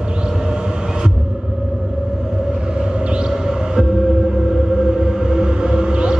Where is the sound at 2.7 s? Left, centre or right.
Right.